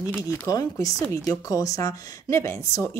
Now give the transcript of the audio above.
Vi dico in questo video cosa ne penso.